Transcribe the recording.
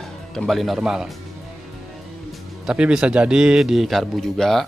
kembali normal. Tapi bisa jadi di karbu juga.